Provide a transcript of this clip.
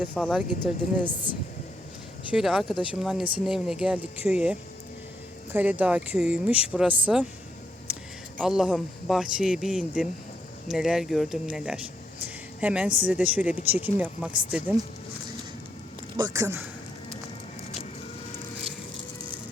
Sefalar getirdiniz. Şöyle arkadaşımın annesinin evine geldik köye. Kaledağ köyüymüş burası. Allah'ım bahçeyi bir indim. Neler gördüm neler. Hemen size de şöyle bir çekim yapmak istedim. Bakın.